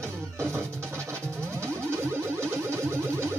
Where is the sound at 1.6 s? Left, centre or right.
Right.